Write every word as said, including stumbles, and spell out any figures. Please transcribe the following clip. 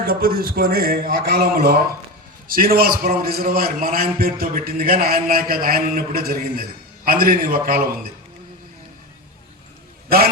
డబ్బు తీసుకొని ఆ కాలంలో శ్రీనివాసపురం రిజర్వాయర్ మా నాయన పేరుతో పెట్టింది. కానీ ఆయన నాయక ఆయన ఉన్నప్పుడే జరిగింది అది. అందులో ఒక కాలం ఉంది. దాన్ని.